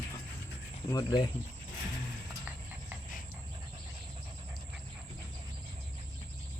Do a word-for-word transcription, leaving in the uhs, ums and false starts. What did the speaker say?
มดแดง